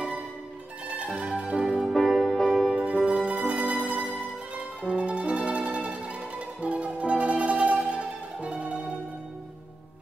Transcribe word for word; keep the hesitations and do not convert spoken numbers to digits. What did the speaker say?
(no speech)